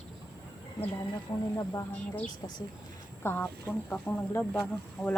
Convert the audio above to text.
Madami akong nilabahan, guys, kasi kahapon pa akong naglaba. Wala.